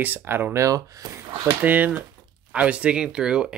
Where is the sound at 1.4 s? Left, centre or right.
Right.